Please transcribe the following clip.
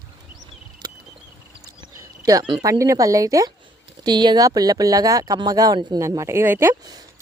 పండిన పళ్ళు అయితే తీయగా పుల్ల పుల్లగా కమ్మగా ఉంటుంది అనమాట. ఇవైతే.